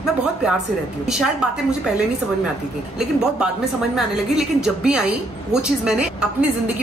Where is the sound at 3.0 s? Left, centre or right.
Centre.